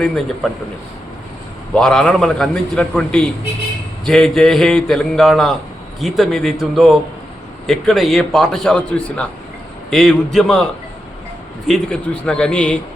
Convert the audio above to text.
అని చెప్పి అంటున్నాను. వారు ఆనాడు మనకు అందించినటువంటి జయ జయ హే తెలంగాణ గీతం ఏదైతుందో, ఎక్కడ ఏ పాఠశాల చూసినా, ఏ ఉద్యమ వేదిక చూసినా కానీ.